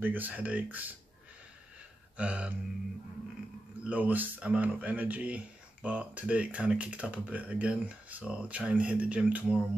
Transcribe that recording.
Biggest headaches, lowest amount of energy, but today it kind of kicked up a bit again, so I'll try and hit the gym tomorrow.